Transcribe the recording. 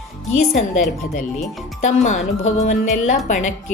ಈ ಸಂದರ್ಭದಲ್ಲಿ ತಮ್ಮ ಅನುಭವವನ್ನೆಲ್ಲ ಪಣಕ್ಕಿಟ್ಟು.